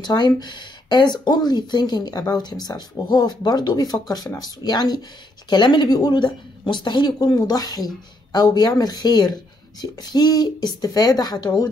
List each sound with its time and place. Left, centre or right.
0.0 s speech: left